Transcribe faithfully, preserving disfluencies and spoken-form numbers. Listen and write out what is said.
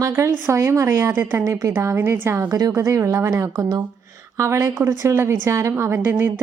മകൾ സ്വയം അറിയാതെ തന്നെ പിതാവിനെ ജാഗരൂകതയുള്ളവനാക്കുന്നു. അവളെക്കുറിച്ചുള്ള വിചാരം അവന്റെ നിദ്ര.